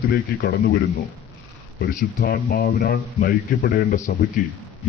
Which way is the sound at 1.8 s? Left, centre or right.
Left.